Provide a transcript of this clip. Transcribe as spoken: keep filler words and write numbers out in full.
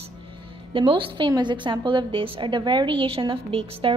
The most famous example of this are the variation of beaks.